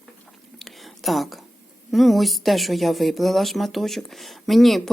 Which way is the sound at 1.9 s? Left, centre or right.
Centre.